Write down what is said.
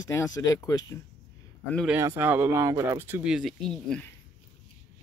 To answer that question. I knew the answer all along, but I was too busy eating.